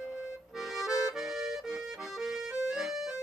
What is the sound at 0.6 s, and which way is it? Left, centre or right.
Music, centre.